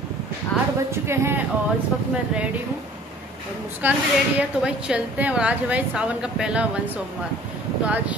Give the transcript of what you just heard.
8 बज चुके हैं और इस वक्त मैं रेडी हूँ और मुस्कान भी रेडी है, तो भाई चलते हैं। और आज है भाई सावन का पहला वन सोमवार, तो आज।